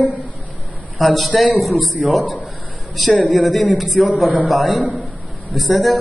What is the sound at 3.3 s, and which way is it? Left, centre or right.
Speech, centre.